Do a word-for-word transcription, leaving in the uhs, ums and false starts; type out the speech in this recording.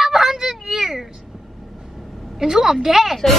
hundred years. Until I'm dead. So